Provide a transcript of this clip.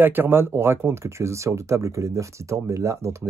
Ackerman, on raconte que tu es aussi redoutable que les 9 titans, mais là, dans ton